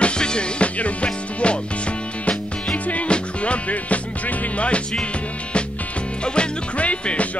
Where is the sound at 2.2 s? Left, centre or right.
Left.